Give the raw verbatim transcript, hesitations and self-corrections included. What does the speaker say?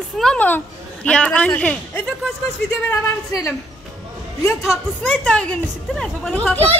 Ama. Ya anne. Efe koş koş, video beraber bitirelim. Rüya tatlısına iddiaya girmiştik değil mi Efe? Bana tatlı.